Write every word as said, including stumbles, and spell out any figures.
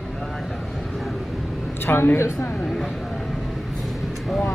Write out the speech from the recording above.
汤就算了。哇。